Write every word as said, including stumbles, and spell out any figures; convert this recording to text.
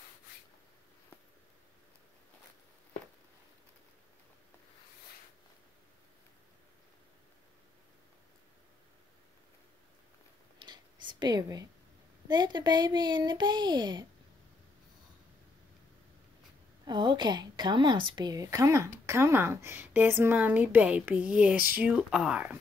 Spirit, let the baby in the bed. Okay, come on, Spirit. Come on, come on. That's mommy baby. Yes, you are.